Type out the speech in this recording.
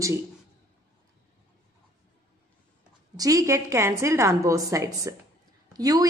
G. G get cancelled on both sides. U.